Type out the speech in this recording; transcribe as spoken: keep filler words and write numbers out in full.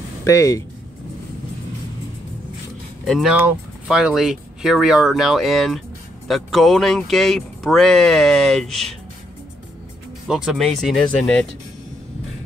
Bay. And now, finally, here we are now in the Golden Gate Bridge. Looks amazing, isn't it?